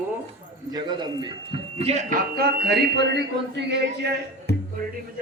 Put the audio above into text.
जगदंबे. म्हणजे अक्का खरी परडी कोणती घ्यायची आहे? परडी म्हणजे.